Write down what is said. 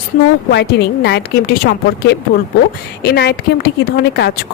Snow whitening night ক্রিমটি সম্পর্কে বলবো। এই নাইট ক্রিমটি কী ধরনের কাজ